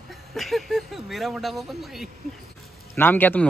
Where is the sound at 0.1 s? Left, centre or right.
Centre.